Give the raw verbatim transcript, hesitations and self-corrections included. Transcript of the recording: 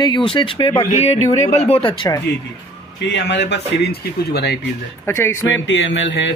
Usage पे, बाकी ये ड्यूरेबल बहुत अच्छा है। जी जी। फिर हमारे पास सिरिंज की कुछ वैरायटीज है। अच्छा, इसमें twenty M L है।